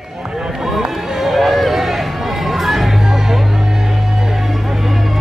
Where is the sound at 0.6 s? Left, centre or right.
Centre.